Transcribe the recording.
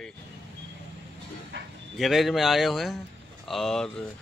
Garage में आए हुए हैं और।